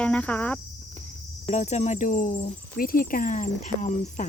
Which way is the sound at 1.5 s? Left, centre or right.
Left.